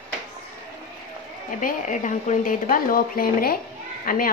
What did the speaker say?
ଏବେ ଢାଙ୍କୁଣୀ ଦେଇଦେବା ଲୋ ଫ୍ଲେମ୍ରେ ଆମେ।